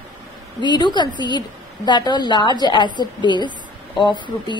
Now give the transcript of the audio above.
We do concede that a large asset base of Rs.